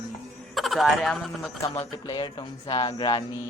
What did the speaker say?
So ari amon ka multiplayer tong sa Granny.